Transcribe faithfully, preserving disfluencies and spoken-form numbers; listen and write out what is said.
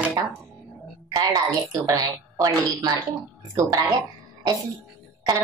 देता हूँ, कलर डाल दिया इसके ऊपर मैंने और डिलीट मार के इसके ऊपर आ गया। इस कलर।